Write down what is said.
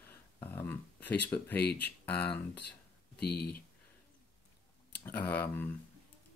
Facebook page and the